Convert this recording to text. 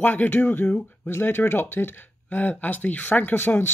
Ouagadougou was later adopted as the Francophone